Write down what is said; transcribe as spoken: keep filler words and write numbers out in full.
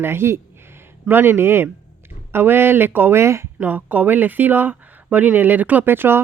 နာဟိဘလနေနေအဝဲလေကောဝဲနော်ကောဝဲလေစီလောဘောဒီနေလေကလပက်ထရ။